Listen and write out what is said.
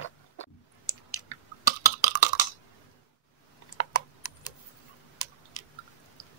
(no speech)